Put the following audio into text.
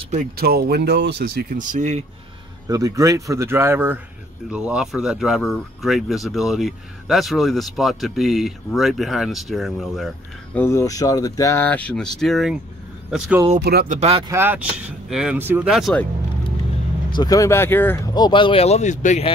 Big tall windows, as you can see. It'll be great for the driver. It'll offer that driver great visibility. That's really the spot to be, right behind the steering wheel there. A little shot of the dash and the steering. Let's go open up the back hatch and see what that's like. So coming back here, oh, by the way, I love these big